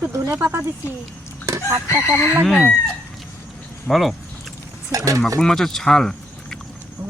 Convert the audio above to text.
একটু ধনে পাতা দিছি, স্বাদটা কেমন লাগে? ভালো। মাগুর মাছের ছাল।